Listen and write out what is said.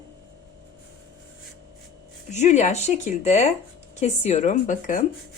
Jülyen şekilde kesiyorum. Bakın.